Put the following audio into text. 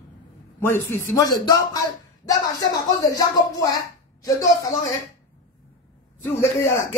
Moi, je suis ici. Moi, je dors pas dans ma chambre à cause des gens comme vous, hein. Je dors au salon, hein. Si vous voulez qu'il y ait la guerre.